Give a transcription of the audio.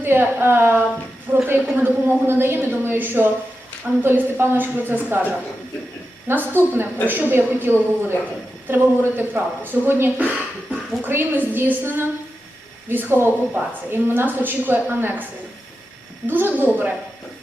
Про те, яку ми допомогу надаємо, я думаю, що Анатолій Степанович про це скаже. Наступне, про що би я хотіла говорити, треба говорити правду. Сьогодні в Україну здійснена військова окупація, і нас очікує анексія. Дуже добре.